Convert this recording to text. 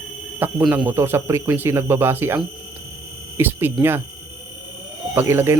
Takbo ng motor, sa frequency nagbabase ang speed niya. Pag ilagay